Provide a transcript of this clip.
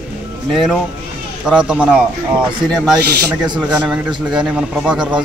నేను తర్వాత మన సీనియర్ నాయకులు చిన్నకేసులు కానీ వెంకటేశ్వర్లు కానీ మన ప్రభాకర్ రాజు.